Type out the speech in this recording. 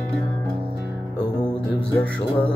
Вот и взошла.